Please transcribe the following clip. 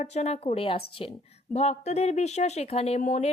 অর্চনা করে আসছেন। ভক্তদের বিশ্বাস, এখানে মনের